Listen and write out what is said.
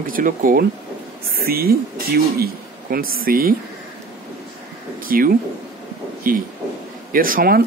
কি ছিল? কোণ CQE, কোণ CQE এর সমান।